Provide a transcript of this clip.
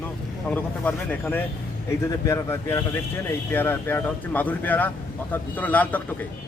সংগ্রহ করতে পারবেন। এখানে এই যে পেয়ারাটা দেখছেন, এই পেয়ারাটা হচ্ছে মাধুরী পেয়ারা, অর্থাৎ ভিতরে লাল টকটকে।